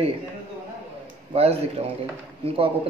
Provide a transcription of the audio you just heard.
Wires दिख रहे होंगे, इनको आप ओपन।